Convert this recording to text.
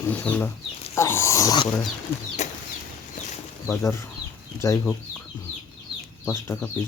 ইনশাল্লাহ এরপরে বাজার যাই হোক, 5 টাকা পিস।